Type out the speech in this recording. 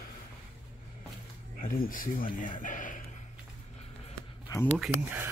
I didn't see one yet. I'm looking.